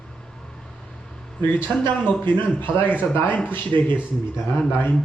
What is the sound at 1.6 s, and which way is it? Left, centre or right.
Speech, left.